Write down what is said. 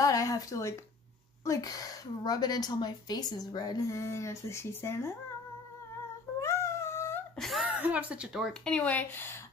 I have to like rub it until my face is red. That's what she said. I'm such a dork. Anyway,